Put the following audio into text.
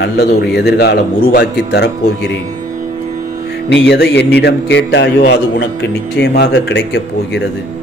நல்லதொரு எதிர்காலம் உருவாக்கி தரப்போகிறேன். நீ எதை என்னிடம் கேட்டாயோ அது உனக்கு நிச்சயமாக கிடைக்கப் போகிறது.